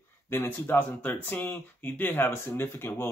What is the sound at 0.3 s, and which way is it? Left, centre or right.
Speech, left.